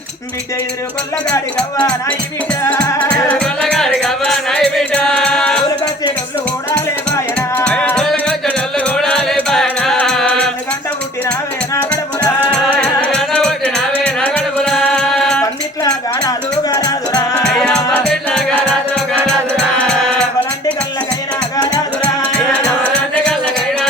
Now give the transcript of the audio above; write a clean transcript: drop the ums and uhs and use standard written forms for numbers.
బిడ్డ ఎదురు కొల్లగాడి గవ్వా నాయి బిడ్డ. కొల్లగాడి గవ్వ నాయి బిడ్డ. తోలుకొచ్చేటోళ్ళు కూడా లేబాయనా. ఎందుకంట పుట్టినావే నా కడుపులా. పందిట్లా గారాలు గారాదురా. గారాదురా. బలంటి కళ్ళకైనా గారాదురా.